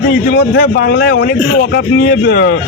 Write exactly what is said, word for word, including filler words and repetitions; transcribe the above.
ইতিমধ্যে বাংলায় অনেকগুলো ওয়াকফ নিয়ে।